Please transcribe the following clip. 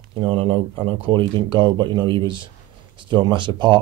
You know, and I know Cawley didn't go, but you know, he was still a massive part.